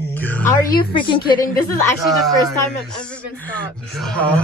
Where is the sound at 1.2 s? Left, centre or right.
Left.